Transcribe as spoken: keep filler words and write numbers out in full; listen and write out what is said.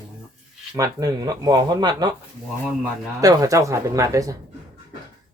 มัดหนึ่งเนาะบ่ฮอดมัดเนาะ บ่ฮ้อนมันนะ แต่ว่าเขาเจ้าขายเป็นมัดได้ซะ